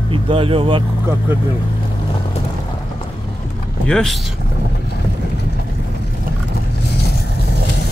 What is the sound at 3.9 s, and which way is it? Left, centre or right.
Speech, centre.